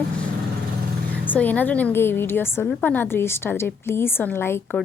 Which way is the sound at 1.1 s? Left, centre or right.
Left.